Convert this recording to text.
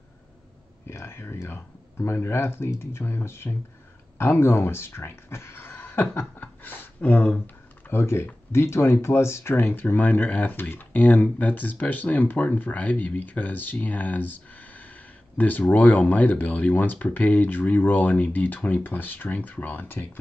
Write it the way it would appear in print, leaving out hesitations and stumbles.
Yeah, here we go. Reminder athlete, D20 plus strength. I'm going with strength. Okay, D20 plus strength, reminder athlete. And that's especially important for Ivy because she has this royal might ability. Once per page, re-roll any D20 plus strength roll and take the